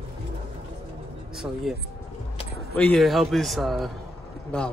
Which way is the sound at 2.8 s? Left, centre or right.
Centre.